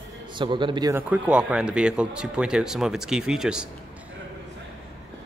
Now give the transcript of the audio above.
So we're going to be doing a quick walk around the vehicle to point out some of its key features.